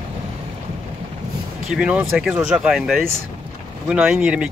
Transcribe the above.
2018 Ocak ayındayız. Bugün ayın 22.